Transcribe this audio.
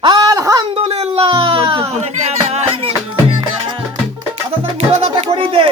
আলহামদুলিল্লাহ। আচ্ছা, তোর মুনাজাতটা করি দে।